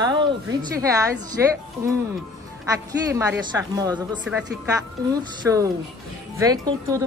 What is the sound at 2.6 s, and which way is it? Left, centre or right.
A woman's voice, centre.